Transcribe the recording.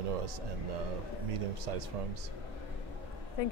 And medium-sized firms. Thank